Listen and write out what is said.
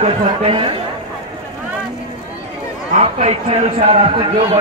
कर सकते हैं। आपका इच्छा अनुसार आपको जो।